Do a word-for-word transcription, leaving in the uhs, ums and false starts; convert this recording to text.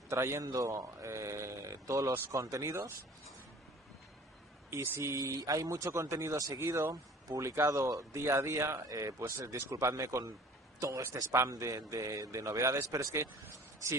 Trayendo eh, todos los contenidos. Y si hay mucho contenido seguido, publicado día a día, eh, pues disculpadme con todo este spam de, de, de novedades, pero es que si